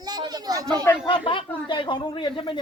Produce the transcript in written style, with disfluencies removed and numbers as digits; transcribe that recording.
มันเป็นความภาคภูมิใจของโรงเรียนใช่ไหมเนี่ย